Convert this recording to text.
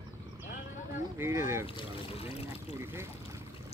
ଧୀରେ ଧୀରେ। ମାଛ।